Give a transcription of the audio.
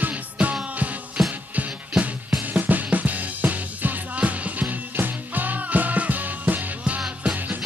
(no speech)